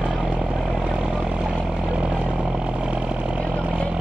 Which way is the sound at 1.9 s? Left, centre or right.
Right.